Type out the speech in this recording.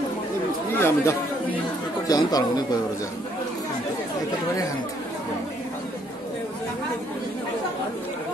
ꯃꯤ ꯌꯥꯝꯃꯤꯗ꯫ ꯀꯌꯥꯝ ꯇꯥꯔꯝꯒꯅꯤ ꯕꯣꯂꯦꯔꯣꯁꯦ? ꯑꯩ ꯀꯩꯗꯧꯔꯦ ꯍꯪꯒꯦ꯫